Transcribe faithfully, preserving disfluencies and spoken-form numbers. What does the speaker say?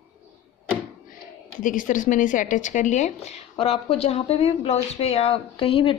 तो देखिए इस तरह से मैंने इसे अटैच कर लिया है। और आपको जहाँ पे भी ब्लाउज पे या कहीं भी।